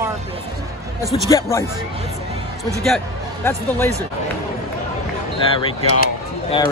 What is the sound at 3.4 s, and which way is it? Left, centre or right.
Speech, centre.